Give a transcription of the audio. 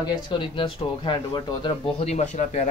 इसका original stock hand over trouser, बहुत ही माशाल्लाह प्यारा।